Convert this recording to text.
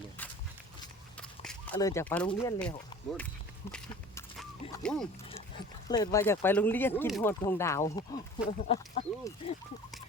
เลยจากไปโรงเรียนแล้ว เลิศว่าอยากไปโรงเรียนกินฮอดของดาว